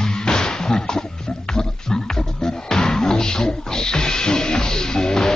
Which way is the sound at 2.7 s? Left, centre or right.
Centre.